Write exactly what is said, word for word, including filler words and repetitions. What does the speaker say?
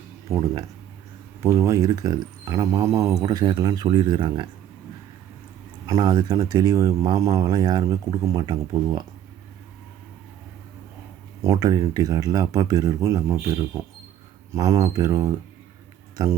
போடுங்க. பொதுவாக இருக்காது. ஆனால் மாமாவை கூட சேர்க்கலான்னு சொல்லியிருக்கிறாங்க. ஆனால் அதுக்கான தெளிவு மாமாவெல்லாம் யாருமே கொடுக்க மாட்டாங்க பொதுவாக. ஓட்டர் ஐடென்டி கார்டில் அப்பா பேர் இருக்கும், இல்லை அம்மா பேர் இருக்கும். மாமா பேரோ தங்.